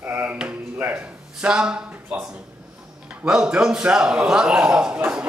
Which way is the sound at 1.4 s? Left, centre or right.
Centre.